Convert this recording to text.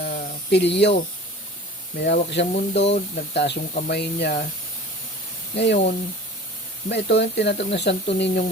Tilyo. May hawak siyang mundo, nagtaas yung kamay niya. Ngayon, ito yung tinatawag na Santo Niñong.